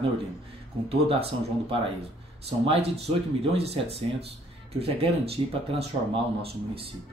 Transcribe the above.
Né, Orlino? Com toda a São João do Paraíso. São mais de 18 milhões e 700 que eu já garanti para transformar o nosso município.